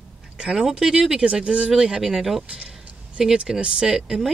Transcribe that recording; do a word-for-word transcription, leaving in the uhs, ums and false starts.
Kind of hope they do, because like this is really heavy and I don't think it's gonna sit. It might.